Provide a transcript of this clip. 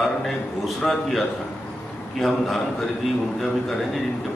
ने घोषणा किया था कि हम धान खरीदी उनका भी करेंगे जिनके।